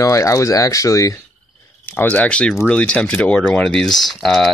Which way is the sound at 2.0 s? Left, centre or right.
Left.